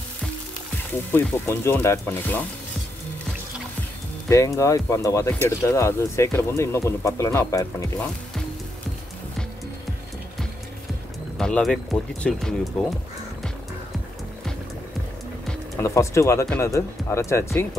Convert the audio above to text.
உப்பு இப்போ கொஞ்சோண்டு ஆட் பண்ணிக்கலாம். தேங்காய் இப்போ அந்த வதக்கி எடுத்தது அது சேர்க்குறப்ப வந்து இன்னும் கொஞ்சம் பத்தலைன்னா அப்போ ஆட் பண்ணிக்கலாம். நல்லாவே கொதிச்சுட்டு இருக்கு. இப்போ அந்த ஃபஸ்ட்டு வதக்குனது அரைச்சாச்சு. இப்போ